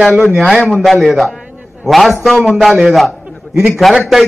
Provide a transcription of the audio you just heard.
న్యాయం ఉందా లేదా, వాస్తవం ఉందా లేదా, ఇది కరెక్ట్.